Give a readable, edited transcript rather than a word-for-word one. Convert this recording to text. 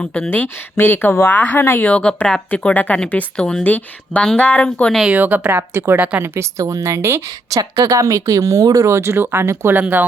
ఉంటుంది. మీరు ఇక వాహన యోగ ప్రాప్తి కూడా కనిపిస్తూ ఉంది. బంగారం కొనే యోగ ప్రాప్తి కూడా కనిపిస్తూ ఉందండి. చక్కగా మీకు ఈ 3 రోజులు అనుకూలంగా.